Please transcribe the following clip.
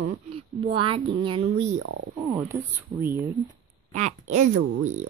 Body and wheel. Oh, that's weird. That is real.